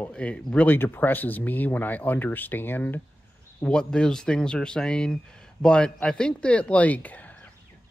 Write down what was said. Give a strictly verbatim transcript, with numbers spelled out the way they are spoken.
It really depresses me when I understand what those things are saying. But I think that, like,